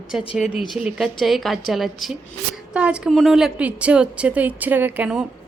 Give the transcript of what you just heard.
চা ছেড়ে দিয়েছি, লিকার চায়ে কাজ চালাচ্ছি। তো আজকে মনে হলো একটু ইচ্ছে হচ্ছে, তো ইচ্ছেটাকে কেন